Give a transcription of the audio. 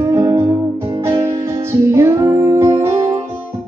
To you.